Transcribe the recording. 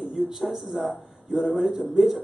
Your chances are you're going to run into major